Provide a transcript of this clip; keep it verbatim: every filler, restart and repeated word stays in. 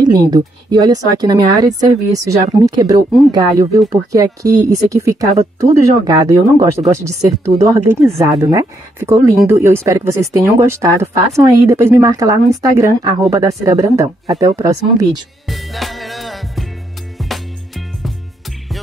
Lindo. E olha só, aqui na minha área de serviço já me quebrou um galho, viu? Porque aqui, isso aqui ficava tudo jogado e eu não gosto, eu gosto de ser tudo organizado, né? Ficou lindo e eu espero que vocês tenham gostado. Façam aí, depois me marca lá no Instagram, arroba Dacira Brandão. Até o próximo vídeo.